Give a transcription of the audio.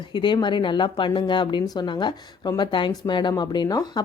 இதே மாதிரி நல்லா பண்ணுங்க அப்படின்னு சொன்னாங்க. ரொம்ப thanks madam அப்படின்னோம்.